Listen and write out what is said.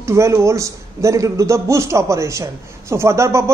12 volts, then it will do the boost operation. So for that purpose,